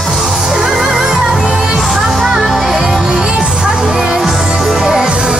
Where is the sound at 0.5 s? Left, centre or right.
Centre.